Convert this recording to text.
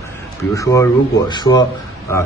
比如说，如果说。